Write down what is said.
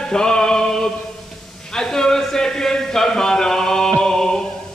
Cold. I do a second tomorrow.